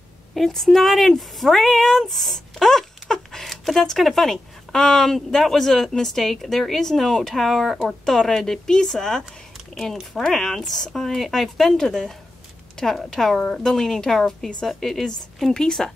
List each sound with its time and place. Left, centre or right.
0.5 s a woman's voice: centre
4.7 s a woman's voice: centre
11.1 s speech: centre
11.8 s speech: left
12.8 s speech: centre
13.4 s a woman's voice: left